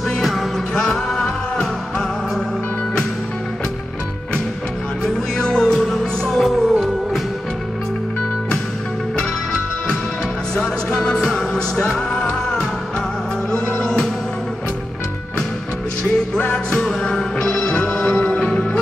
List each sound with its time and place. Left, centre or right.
1.1 s music: centre
5.0 s music: centre
5.8 s music: centre
10.9 s music: centre
16.3 s music: centre